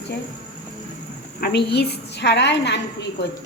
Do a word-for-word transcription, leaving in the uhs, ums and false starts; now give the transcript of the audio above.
আমি ইস্ট ছাড়াই নানপুরি করতাম।